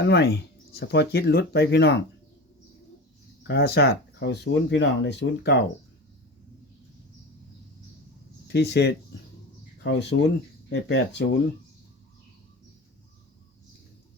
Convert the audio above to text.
ใหม่เฉพาะจิตหลุดไปพี่น้อง กาชาดเข้าศูนย์พี่น้องได้09พิเศษ เข้าศูนย์ได้80